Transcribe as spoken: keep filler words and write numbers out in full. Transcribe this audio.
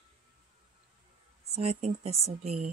So I think this will be